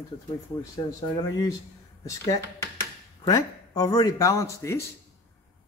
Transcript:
To 347. So I'm going to use a scat crank. I've already balanced this.